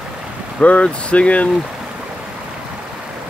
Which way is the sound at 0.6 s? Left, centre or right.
Left.